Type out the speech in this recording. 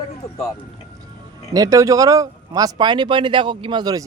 নেটটা উঁচু করো, মাছ পাইনি পাইনি, দেখো কি মাছ ধরেছি।